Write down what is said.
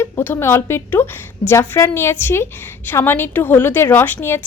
প্রথমে অল্প একটু জাফরান নিয়েছি, সামান্য একটু হলুদের রস নিয়েছি।